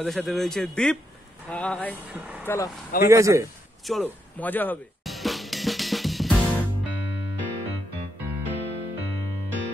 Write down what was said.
আমাদের সাথে রয়েছে দীপ। হাই, চলো। ঠিক আছে, চলো মজা হবে।